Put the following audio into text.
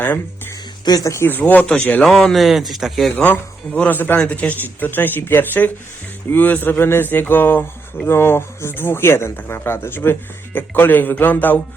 Tu jest taki złoto-zielony, coś takiego. Był rozebrany do części pierwszych i był zrobiony z niego, no, z dwóch jeden tak naprawdę, żeby jakkolwiek wyglądał.